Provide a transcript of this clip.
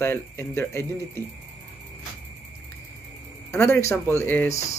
And their identity. Another example is